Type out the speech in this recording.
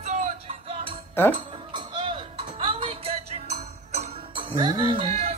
Eh?